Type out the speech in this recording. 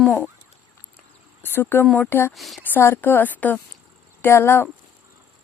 सुकं मोत्यासारखं असतं. त्याला.